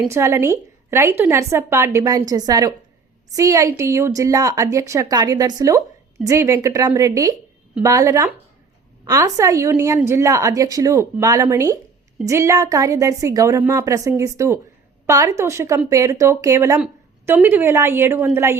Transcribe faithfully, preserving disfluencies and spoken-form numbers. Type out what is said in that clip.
పెంచాలని రైతు నర్సప్ప డిమాండ్ చేశారు. సిఐటియు జిల్లా అధ్యక్ష కార్యదర్శులు జి వెంకట్రామరెడ్డి, బాలరాం, ఆశా యూనియన్ జిల్లా అధ్యక్షులు బాలమణి, జిల్లా కార్యదర్శి గౌరమ్మ ప్రసంగిస్తూ పారితోషికం పేరుతో కేవలం తొమ్మిది వేల ఏడు వందల.